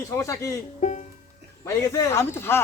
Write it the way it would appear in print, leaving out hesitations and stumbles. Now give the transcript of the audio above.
সমস্যা কি? মারি গেছে? আমি তো।